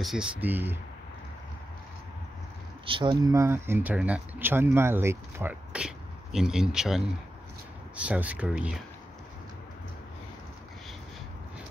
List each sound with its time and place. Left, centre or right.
0.0 s speech: centre
2.9 s speech: right; by 8.7 s centre